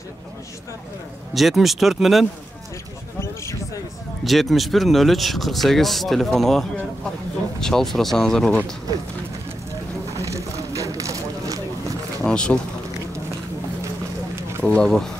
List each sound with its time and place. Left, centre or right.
1.3 s speech: centre
4.2 s speech: centre
7.6 s speech: centre
10.1 s a sound: right
12.2 s a sound: centre
14.6 s speech: centre